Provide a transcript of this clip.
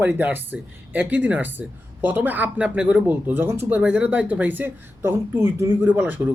বাড়িতে আসছে, একই দিন আসছে। প্রথমে আপনি আপনি করে বলতো, যখন সুপারভাইজারের দায়িত্ব পাইছে তখন তুই তুমি করে বলা শুরু।